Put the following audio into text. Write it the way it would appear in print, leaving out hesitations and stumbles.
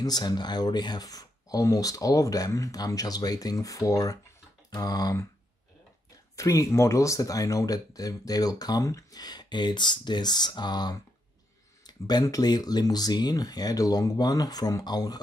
And I already have almost all of them. I'm just waiting for three models that I know that they will come. It's this Bentley limousine, yeah, the long one from